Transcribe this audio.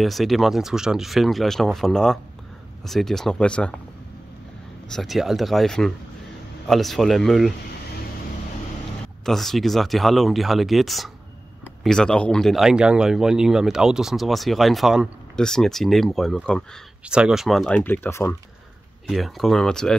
Hier seht ihr mal den Zustand. Ich filme gleich nochmal von nah. Da seht ihr es noch besser. Das sagt hier alte Reifen, alles voller Müll. Das ist wie gesagt die Halle, um die Halle geht's. Wie gesagt, auch um den Eingang, weil wir wollen irgendwann mit Autos und sowas hier reinfahren. Das sind jetzt die Nebenräume. Komm, ich zeige euch mal einen Einblick davon. Hier, gucken wir mal zuerst.